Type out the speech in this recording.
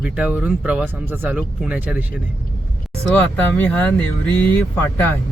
विटावरून प्रवास आमचा चालू पुण्याच्या दिशेने. सो आता आम्ही हा नेवरी फाटा.